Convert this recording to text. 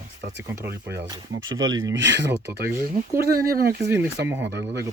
Stacji kontroli pojazdów. No przywalili mi się o to, także no kurde, ja nie wiem, jak jest w innych samochodach, dlatego.